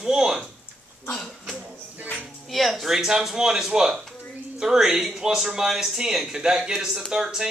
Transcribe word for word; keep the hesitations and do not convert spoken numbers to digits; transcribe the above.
one? Yes. three times one is what? three. three plus or minus ten. Could that get us to thirteen?